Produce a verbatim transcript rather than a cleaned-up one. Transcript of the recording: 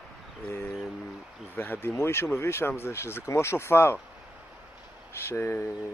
והדימוי שהוא מביא שם זה שזה כמו שופר. ש...